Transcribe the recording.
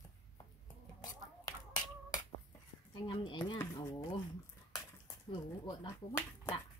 Anh ngắm nhẹ nha. Ồ. Ồ, đau cũng mất. Đã.